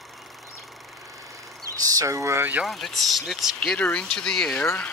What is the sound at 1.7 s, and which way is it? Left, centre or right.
Speech, right.